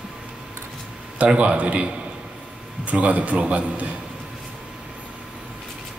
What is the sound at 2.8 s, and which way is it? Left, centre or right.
A man's voice, right.